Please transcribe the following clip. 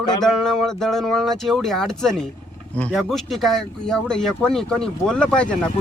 एवढे दळणवळणाची एवढी अडचण आहे. या गोष्टी काय एवढं हे कोणी कोणी बोललं पाहिजे ना.